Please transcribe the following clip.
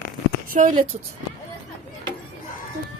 Şöyle tut.